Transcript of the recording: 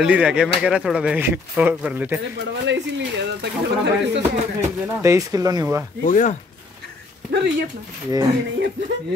जल्दी रह गया, मैं कह रहा थोड़ा बैग और भर लेते। अरे बड़ा वाला इसीलिए लिया था ताकि 23 किलो नहीं हुआ। हो गया। ये अपना। ये नहीं।